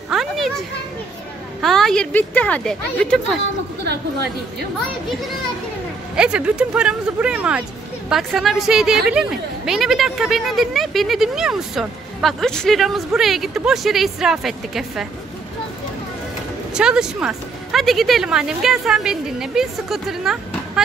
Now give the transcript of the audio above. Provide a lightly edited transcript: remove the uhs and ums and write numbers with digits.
Anneciğim. Hayır, bitti hadi. Bütün Almak o kadar kolay değil, biliyor musun? Hayır, 1 lira versene. Efe, bütün paramızı buraya mı harcadın? Bak sana bir şey diyebilir miyim? Beni bir dakika, beni dinle. Beni dinliyor musun? Bak 3 liramız buraya gitti. Boş yere israf ettik Efe. Çalışmaz. Hadi gidelim annem. Gel sen beni dinle. Bin skuterına.